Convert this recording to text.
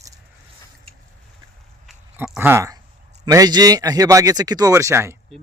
हां महेशजी, हे बागेचं कितवं वर्ष आहे?